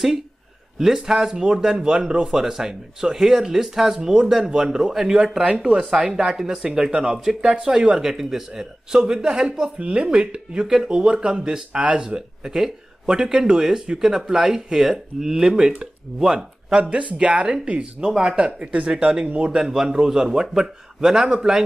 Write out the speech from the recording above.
See, list has more than one row for assignment. So here list has more than one row and you are trying to assign that in a singleton object. That's why you are getting this error. So with the help of limit, you can overcome this as well. Okay. What you can do is you can apply here limit 1. Now this guarantees, no matter it is returning more than one rows or what, but when I'm applying